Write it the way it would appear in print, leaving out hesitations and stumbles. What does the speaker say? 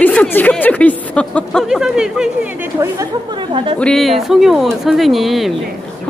어디서 찍어주고 있어. 송이 선생님 생신인데 저희가 선물을 받았습니다. 우리 송효 선생님.